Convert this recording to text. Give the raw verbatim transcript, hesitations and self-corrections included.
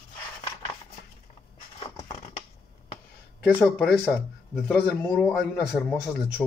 ¡Qué sorpresa! Detrás del muro hay unas hermosas lechugas.